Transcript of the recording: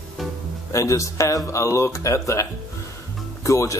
And just have a look at that. Gorgeous.